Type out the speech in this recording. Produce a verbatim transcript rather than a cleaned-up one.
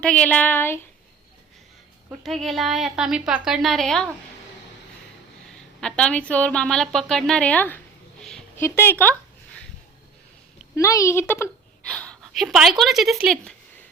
कुठे गेलाय? कुठे गेलाय? आता आम्ही पकडणार आहे हा. आता आम्ही चोर मामाला पकडणार आहे हा. हिथं आहे का? नाही, हिथं पण. हे पाय कोणाचे दिसलेत?